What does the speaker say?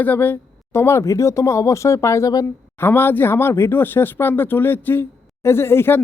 যাবে। তোমার ভিডিও তোমা অবশ্যই পাই যাবেন। হামা আজি হামার ভিডিও শেষ প্রান্তে চলে এসেছি। এই যে এইখান।